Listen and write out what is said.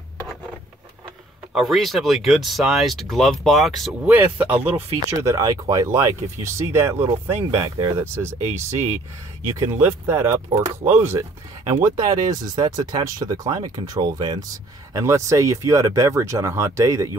A reasonably good sized glove box with a little feature that I quite like. If you see that little thing back there that says AC, you can lift that up or close it. And what that is, is that's attached to the climate control vents. And let's say if you had a beverage on a hot day that you